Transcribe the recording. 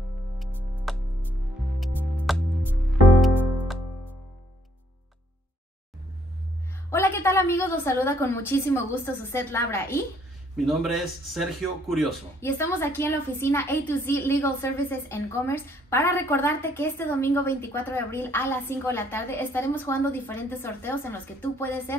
Hola, ¿qué tal amigos? Los saluda con muchísimo gusto Suset Labra y mi nombre es Sergio Curioso. Y estamos aquí en la oficina A to Z Legal Services en Commerce para recordarte que este domingo 24 de abril a las 5 de la tarde estaremos jugando diferentes sorteos en los que tú puedes ser